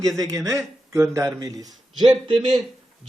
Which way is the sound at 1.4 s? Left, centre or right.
Right.